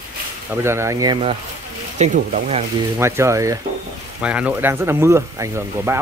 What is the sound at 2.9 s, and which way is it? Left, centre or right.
Speech, centre.